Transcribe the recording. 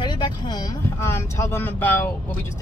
Headed back home, tell them about what we just